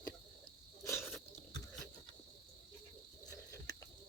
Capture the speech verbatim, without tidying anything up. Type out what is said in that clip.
(no speech)